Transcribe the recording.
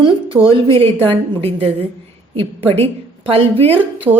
தோல்வியிலே தான் முடிந்தது. இப்படி பல்வேறு.